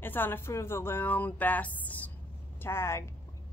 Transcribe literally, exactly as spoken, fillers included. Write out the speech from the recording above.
It's on a Fruit of the Loom best tag.